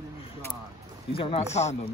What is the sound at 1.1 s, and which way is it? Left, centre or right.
Speech, centre.